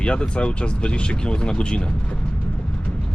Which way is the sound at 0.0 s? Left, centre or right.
Left.